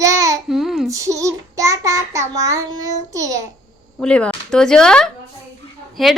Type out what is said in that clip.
ছিপটা। বলে বাবা তোজো। হেড।